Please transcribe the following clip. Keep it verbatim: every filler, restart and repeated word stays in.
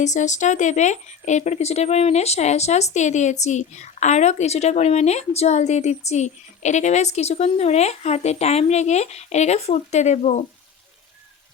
সসটাও দেবে। এরপর কিছুটা পরিমাণে সয়া সস দিয়ে দিয়েছি, আরও কিছুটা পরিমাণে জল দিয়ে দিচ্ছি। এটাকে বেশ কিছুক্ষণ ধরে হাতে টাইম রেখে এটাকে ফুটতে দেবো।